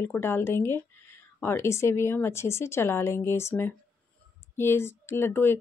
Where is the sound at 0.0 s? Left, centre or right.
Left.